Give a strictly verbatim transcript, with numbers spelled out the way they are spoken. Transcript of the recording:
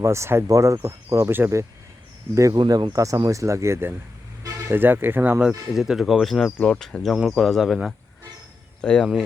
আবার side border crop হিসাবে বেগুন এবং কাঁচামরিচ লাগিয়ে দেন। তাই যাক, এখানে আমরা যেহেতু একটা গবেষণার প্লট, জঙ্গল করা যাবে না, তাই আমি।